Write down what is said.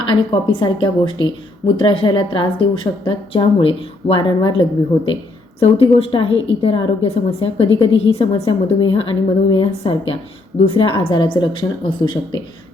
आणि कॉफीसारख्या गोष्टी मूत्राशयाला त्रास देऊ शकतात, ज्यामुळे वारंवार लघवी होते. चौथी गोष्ट आहे इतर आरोग्य समस्या. कधीकधी ही समस्या मधुमेह आणि मधुमेहासारख्या दुसऱ्या आजाराचं लक्षण असू शकते.